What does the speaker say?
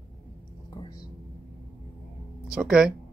Of course. It's okay.